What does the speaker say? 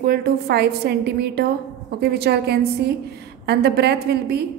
Equal to 5 centimeter, okay, which you all can see, and the breadth will be